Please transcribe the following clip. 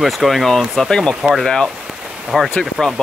What's going on, so I think I'm gonna part it out. I already took the front